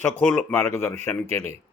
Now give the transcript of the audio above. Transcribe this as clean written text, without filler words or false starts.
सखोल मार्गदर्शन केले.